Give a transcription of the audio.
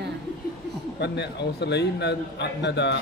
ប៉ុន្តែអូស្ត្រាលីនៅអត់នៅតែ។